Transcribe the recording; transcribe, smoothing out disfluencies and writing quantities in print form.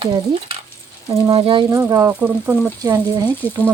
आधी. आणि माझ्या आईनं गावाकडून पण मच्छी आणली आहे, ते तुम्हाला.